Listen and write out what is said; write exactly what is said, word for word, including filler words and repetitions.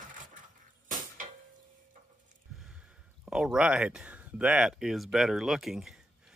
All right, that is better looking.